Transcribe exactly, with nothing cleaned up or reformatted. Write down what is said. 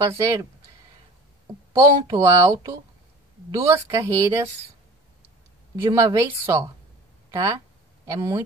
Fazer o ponto alto, duas carreiras de uma vez só, tá? É muito.